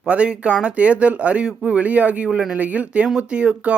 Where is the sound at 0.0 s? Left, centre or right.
Right.